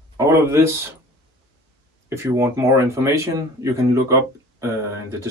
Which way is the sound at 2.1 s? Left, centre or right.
Centre.